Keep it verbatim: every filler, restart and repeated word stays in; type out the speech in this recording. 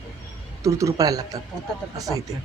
तुरतुर पळायला लागतात असं इथे.